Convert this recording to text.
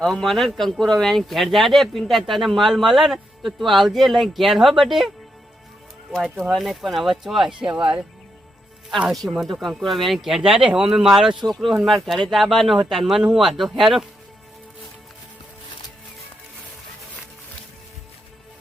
હવે મને કંકુરો વેણી ઘેર જા દે પિંટા, તને માલ મળે ને તો તું આવજે લઈને ઘેર હો બટે. વાય તો હ નહીં, પણ હવે ચો હશે વારે આવશે. મને તો કંકુરો વેણી ઘેર જા દે. હવે અમે મારો છોકરો અને મારા ઘરે તો આવવાનો હતા, મને હું વાંધો હેરો.